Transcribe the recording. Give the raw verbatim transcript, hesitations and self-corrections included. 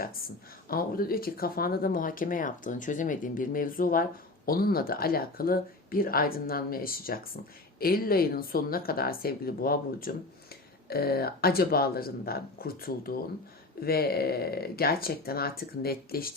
Ama burada diyor ki kafanda da muhakeme yaptığın, çözemediğin bir mevzu var. Onunla da alakalı bir aydınlanma yaşayacaksın. Eylül ayının sonuna kadar sevgili Boğa burcum, e, acabalarından kurtulduğun ve e, gerçekten artık netleştiğin